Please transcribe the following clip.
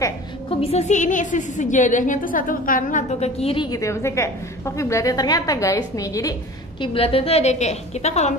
Kayak kok bisa sih ini sisi sejadahnya tuh satu ke kanan satu ke kiri gitu ya, maksudnya kayak kok kiblatnya ternyata guys nih. Jadi kiblatnya tuh ada kayak kita kalau